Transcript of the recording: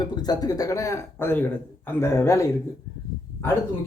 அமைப்புக்கு சத்துக்கு தக்கன பதவி கிடக்கு, அந்த வேலை இருக்குது. அடுத்து.